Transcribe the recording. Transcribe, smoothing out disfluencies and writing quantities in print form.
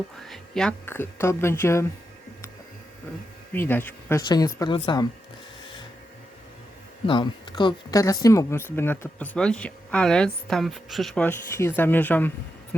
Jak to będzie widać, bo jeszcze nie sprawdzałem. No, tylko teraz nie mógłbym sobie na to pozwolić, ale tam w przyszłości zamierzam.